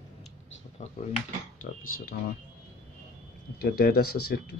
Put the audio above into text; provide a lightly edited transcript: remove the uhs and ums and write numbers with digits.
চাফা কৰি তাৰপিছত আমাৰ এতিয়া ডেড আছে ছেটটো।